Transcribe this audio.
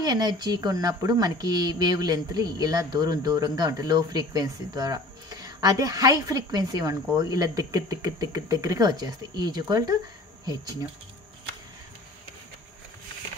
ఎనర్జీకి ఉన్నప్పుడు మనకి వేవ్ లెంత్లు ఇలా దూరం దూరంగా ఉంటాయి లో ఫ్రీక్వెన్సీ ద్వారా. అదే హై ఫ్రీక్వెన్సీ అనుకో ఇలా దగ్గర దగ్గర దగ్గర దగ్గరగా వచ్చేస్తాయి. Is equal to h nu.